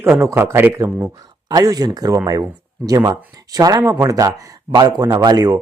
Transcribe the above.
અનોખા કાર્યક્રમનું આયોજન કરવામાં આવ્યું, જેમાં શાળામાં ભણતા બાળકોના વાલીઓ.